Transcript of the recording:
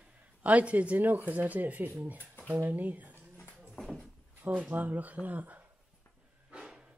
I didn't know because I didn't think I'm going to need it. Oh wow, look at that.